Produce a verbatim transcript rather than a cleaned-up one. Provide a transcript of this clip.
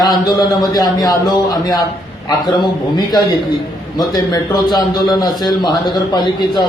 आंदोलनामध्ये आम्ही आलो, आम्ही आक्रमक भूमिका घेतली. मग ते मेट्रोचं आंदोलन असेल, महानगरपालिकेचं.